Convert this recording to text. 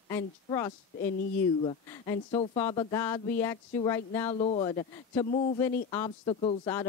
and trust in you. And so, Father God, we ask you right now, Lord, to move any obstacles out